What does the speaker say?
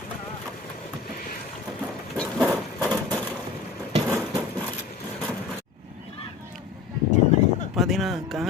பார்த்தீங்கன்னா.